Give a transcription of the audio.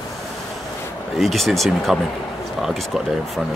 He just didn't see me coming. So I just got there in front of